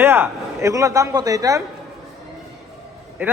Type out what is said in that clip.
ভাইয়া, এগুলোর দাম কত? এটার?